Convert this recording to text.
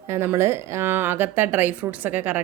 നമ്മൾ അകത്തെ ഡ്രൈ ഫ്രൂട്ട്സൊക്കെ.